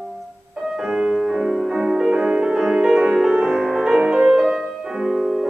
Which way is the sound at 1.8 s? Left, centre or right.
Centre.